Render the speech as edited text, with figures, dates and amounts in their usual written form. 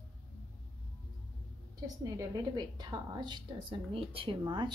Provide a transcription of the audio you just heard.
Just need a little bit touch, doesn't need too much.